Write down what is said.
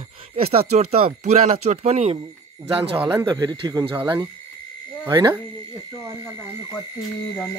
यस्ता चोट त पुराना चोट पनि जान्छ होला नि त, फेरि ठिक हुन्छ होला नि, होइन? यस्तो अनिकल त हामी कति।